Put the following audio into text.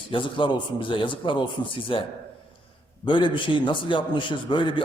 Yazıklar olsun bize, yazıklar olsun size. Böyle bir şeyi nasıl yapmışız, böyle bir